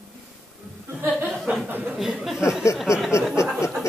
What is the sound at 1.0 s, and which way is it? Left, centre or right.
Speech, right.